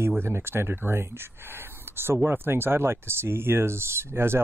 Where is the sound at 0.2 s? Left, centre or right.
Right.